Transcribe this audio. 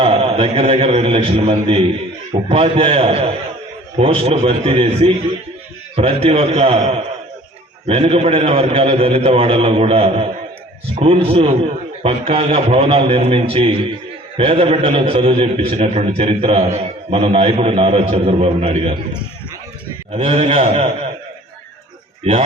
దగ్గర దగ్గర 2 లక్షల మంది ఉపాధ్యాయ పోస్టులు భర్తీ చేసి ప్రతి ఒక్క వెనుకబడిన వర్గాల దళిత వాడల్లో కూడా స్కూల్స్ పక్కాగా భవనాలు నిర్మించి పేద బిడ్డలు చదువు చెప్పించినటువంటి చరిత్ర మన నాయకుడు నారా చంద్రబాబు నాయుడు గారు. అదేవిధంగా.